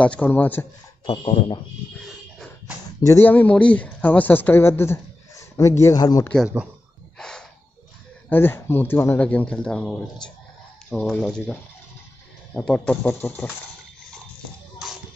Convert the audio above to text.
কাজকর্ম আছে, ফাঁক করো না। যদি আমি মরি, আমার সাবস্ক্রাইবারদের আমি গিয়ে ঘাড় মটকে আসবো। এই যে মূর্তিমানেরা গেম খেলতে আরম্ভ করে দিয়েছে। ও লজিক্যাল, পট পট পট পট পট।